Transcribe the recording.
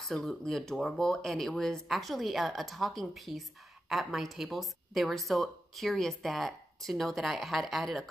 Absolutely adorable. And it was actually a talking piece at my tables. They were so curious that to know that I had added a